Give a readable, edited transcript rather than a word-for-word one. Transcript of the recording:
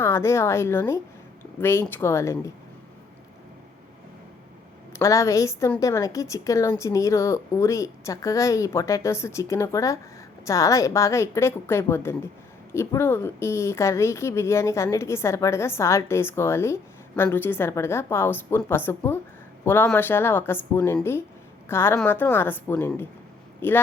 అదే ఆయిల్లోని వేయించుకోవాలండి. అలా వేయిస్తుంటే మనకి చికెన్లోంచి నీరు ఊరి చక్కగా ఈ పొటాటోస్ చికెన్ కూడా చాలా బాగా ఇక్కడే కుక్ అయిపోద్దండి. ఇప్పుడు ఈ కర్రీకి బిర్యానీకి అన్నిటికీ సరిపడగా సాల్ట్ వేసుకోవాలి. మన రుచికి సరిపడగా పావు స్పూన్ పసుపు, పులావ్ మసాలా 1 స్పూన్ అండి, కారం మాత్రం అర స్పూన్ అండి. ఇలా.